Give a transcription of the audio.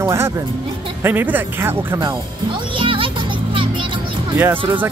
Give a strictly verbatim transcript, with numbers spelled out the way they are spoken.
What happened? Hey, maybe that cat will come out. Oh yeah, like when the cat randomly comes Yeah, so there's like